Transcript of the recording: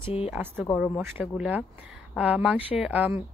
আস্ত গরম মশলাগুলা মাংসের।